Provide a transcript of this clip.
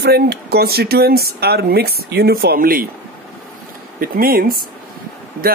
Different constituents are mixed uniformly. It means the